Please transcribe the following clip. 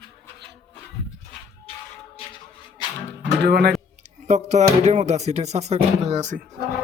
Video বানাই লোক তো আর এটার মধ্যে আছে, এটা চাষের কোন জায়গায় আছে।